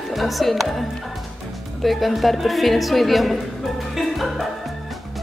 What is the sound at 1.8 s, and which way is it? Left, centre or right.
A woman's voice, centre.